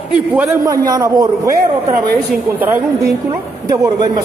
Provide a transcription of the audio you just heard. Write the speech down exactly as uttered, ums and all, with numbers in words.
Y pueden mañana volver otra vez y encontrar algún vínculo de volverme a